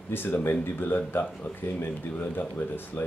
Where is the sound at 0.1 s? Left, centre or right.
Left.